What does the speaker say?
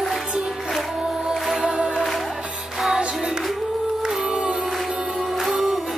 Petit corps à genoux.